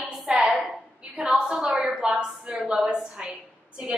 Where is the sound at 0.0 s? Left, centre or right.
Centre.